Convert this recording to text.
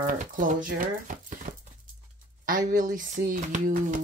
Closure. I really see you.